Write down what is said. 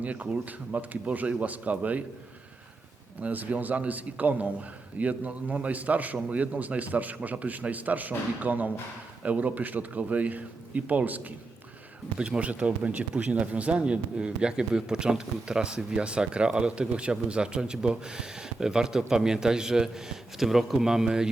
Kult Matki Bożej Łaskawej związany z ikoną, jedną z najstarszych, można powiedzieć najstarszą ikoną Europy Środkowej i Polski. Być może to będzie później nawiązanie, jakie były początki trasy Via Sacra, ale od tego chciałbym zacząć, bo warto pamiętać, że w tym roku mamy